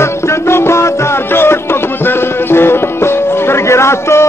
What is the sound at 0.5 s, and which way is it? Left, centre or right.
Music, left.